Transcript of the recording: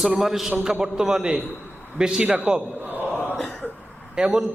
মুসলমানের সংখ্যা বর্তমানে বেশি না কম? এমন।